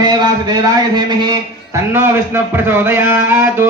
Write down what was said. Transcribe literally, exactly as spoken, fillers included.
వాసుదేవాయ ధీమహి తన్నో విష్ణు ప్రచోదయాత్.